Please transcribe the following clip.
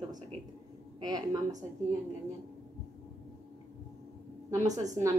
Masakit. Kaya imamassage niyan, ganyan. Namassage namin.